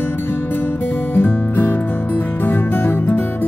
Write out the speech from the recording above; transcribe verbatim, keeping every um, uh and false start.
(no speech)